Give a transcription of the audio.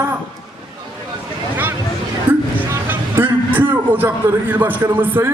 Ülkü Ocakları İl Başkanımız Sayın.